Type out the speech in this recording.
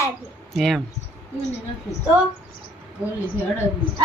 એમ. તો. ઓલી છે અડદની.